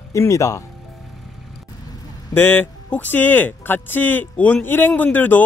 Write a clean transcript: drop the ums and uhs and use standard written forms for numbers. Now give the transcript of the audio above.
입니다. 네, 혹시 같이 온 일행분들도